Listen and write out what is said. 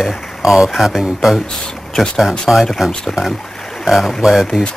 Of having boats just outside of Amsterdam where these